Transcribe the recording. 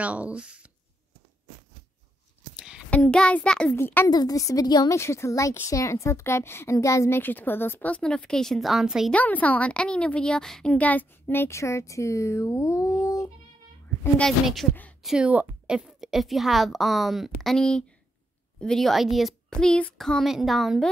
And guys, that is the end of this video. Make sure to like, share, and subscribe. And guys, make sure to put those post notifications on so you don't miss out on any new video. And guys, make sure to if you have any video ideas, please comment down below.